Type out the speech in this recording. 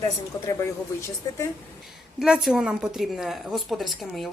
Швидесенько треба його вичистити. Для цього нам потрібне господарське мило.